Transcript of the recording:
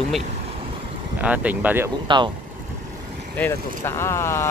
Mị, tỉnh Bà Rịa Vũng Tàu. Đây là thuộc xã.